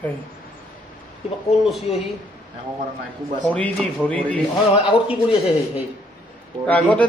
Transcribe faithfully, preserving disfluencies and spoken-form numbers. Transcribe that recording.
কিবা call লৈছি C. একো কৰা নাই, কোব আছে। ভৰি দি, ভৰি দি। হয় হয়, আগত কি কৰি আছে সেই সেই? আগতে।